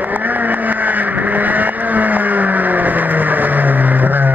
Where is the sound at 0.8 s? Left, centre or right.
Right.